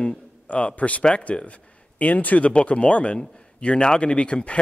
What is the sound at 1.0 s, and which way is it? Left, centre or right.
Speech, left.